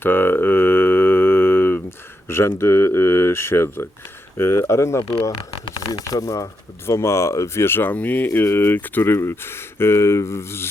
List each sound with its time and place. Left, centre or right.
0.0 s a sound: left
2.2 s speech: left
5.9 s speech: left
6.8 s speech: left